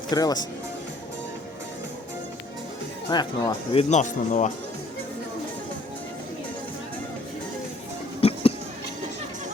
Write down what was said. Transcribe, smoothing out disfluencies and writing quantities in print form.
Відкрилась. Ну, як нова? Відносно нова.